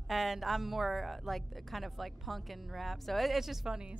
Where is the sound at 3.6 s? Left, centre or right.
Centre.